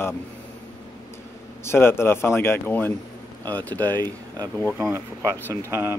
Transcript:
Setup that I finally got going today. I've been working on it for quite some time.